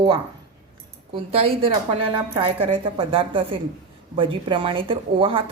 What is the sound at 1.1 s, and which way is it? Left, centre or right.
A woman's voice, right.